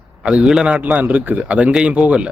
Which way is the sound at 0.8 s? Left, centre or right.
Right.